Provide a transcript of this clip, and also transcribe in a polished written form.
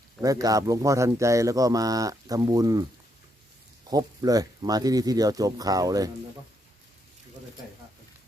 แวะกราบหลวงพ่อทันใจแล้วก็มาทำบุญ ครบเลย มาที่นี่ที่เดียวจบข่าวเลย ก็ได้ใส่ครับ